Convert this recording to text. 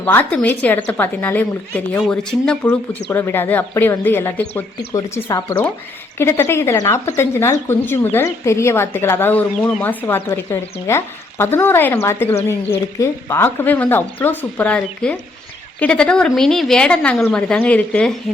வாத்து மேய்ச்ச இடத்த பார்த்தீங்கனாலே உங்களுக்கு தெரியும், ஒரு சின்ன புழு பூச்சி கூட விடாது. அப்படியே வந்து எல்லாத்தையும் கொத்தி கொறிச்சு சாப்பிடும். கிட்டத்தட்ட இதில் 45 நாள் குஞ்சு முதல் பெரிய வாத்துகள், அதாவது ஒரு 3 மாதம் வாத்து வரைக்கும் இருக்குங்க. 11,000 வாத்துகள் வந்து இங்கே இருக்குது. பார்க்கவே வந்து அவ்வளோ சூப்பராக இருக்குது. கிட்டத்தட்ட ஒரு மினி வேடந்தாங்கல் மாதிரி தாங்க இருக்குது.